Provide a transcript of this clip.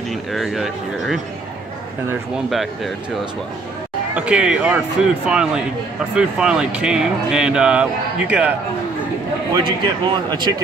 Area here, and there's one back there too as well. Okay, our food finally came, and you got, what'd you get, Melissa? A chicken.